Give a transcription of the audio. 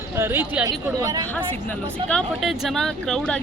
ರೀತಿಯಾಗಿ ಕೊಡುವಂತಹ ಸಿಗ್ನಲ್ಲು. ಸಿಕ್ಕಾಪಟ್ಟೆ ಜನ ಕ್ರೌಡ್ ಆಗಿ.